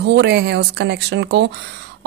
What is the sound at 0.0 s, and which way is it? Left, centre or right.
Speech, right.